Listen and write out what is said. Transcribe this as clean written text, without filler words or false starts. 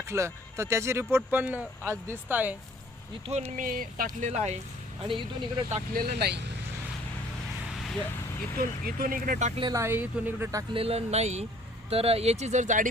टाकलं तर त्याचे रिपोर्ट पण आज दिसत आहे. इथून मी टाकलेलं आहे आणि इथून इकडे टाकलेलं नाही. इथून इकडे टाकलेलं आहे, इथून इकडे टाकलेलं नाही. तर याची जर जाडी.